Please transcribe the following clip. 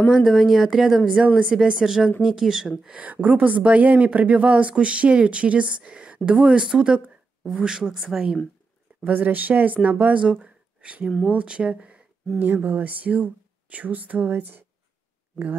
Командование отрядом взял на себя сержант Никишин. Группа с боями пробивалась к ущелью, через двое суток вышла к своим. Возвращаясь на базу, шли молча, не было сил чувствовать, говорить.